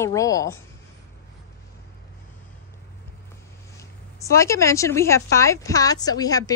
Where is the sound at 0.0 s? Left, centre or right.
Centre.